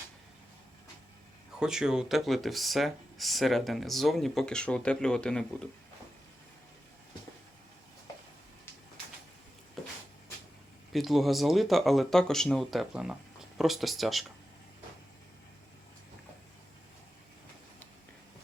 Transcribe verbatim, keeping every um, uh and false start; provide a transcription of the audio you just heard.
Хочу утеплити все зсередини. Ззовні поки що утеплювати не буду. Підлога залита, але також не утеплена. Тут просто стяжка.